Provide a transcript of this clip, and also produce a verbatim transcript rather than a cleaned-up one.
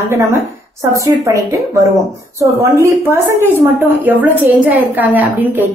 அங்க நம்ம சப்ஸ்டியூட் பண்ணிட்டு வருவோம். So only percentage மட்டும் எவ்வளவு சேஞ்ச் ஆயிருக்காங்க அப்படின்னு கேட்டு.